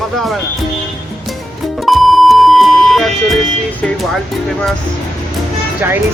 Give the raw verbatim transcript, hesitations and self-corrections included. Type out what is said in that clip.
কথা হবে না। বন্ধুরা, চলে এসেছি সেই ওয়ার্ল্ড ফেমাস চাইনিজ।